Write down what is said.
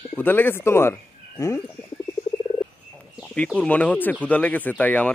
ক্ষুধা লেগেছে তোমার? পিকুর মনে হচ্ছে ক্ষুধা লেগেছে, তাই আমার।